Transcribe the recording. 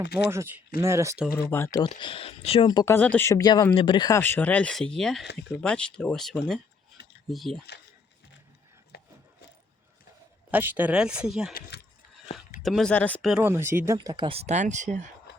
Можуть не реставрувати. От, щоб вам показати, щоб я вам не брехав, що рельси є. Як ви бачите, ось вони є. Бачите, рельси є. То ми зараз з перону зійдемо, така станція.